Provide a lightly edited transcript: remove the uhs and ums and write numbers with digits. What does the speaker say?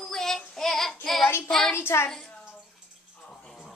Okay, ready? Party time.